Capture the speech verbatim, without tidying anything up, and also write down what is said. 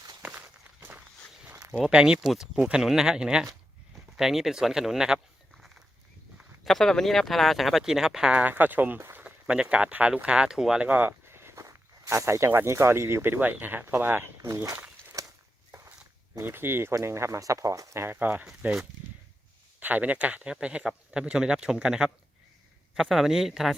โอ้แปลงนี้ปลูกปลูกขนุนนะฮะเห็นไหมฮะ แปลงนี้เป็นสวนขนุนนะครับ ครับสำหรับวันนี้นะครับธาราสังหาปราจีนนะครับ พาเข้าชมบรรยากาศพาลูกค้าทัวร์แล้วก็ อาศัยจังหวัดนี้ก็รีวิวไปด้วยนะฮะเพราะว่ามี มีพี่คนหนึ่งนะครับมา support นะฮะก็เลย ถ่ายบรรยากาศนะครับไปให้กับท่านผู้ชมได้รับชมกันนะครับ ครับสำหรับวันนี้ธารา